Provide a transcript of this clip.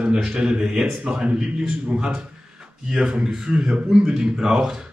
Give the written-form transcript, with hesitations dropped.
An der Stelle, wer jetzt noch eine Lieblingsübung hat, die er vom Gefühl her unbedingt braucht,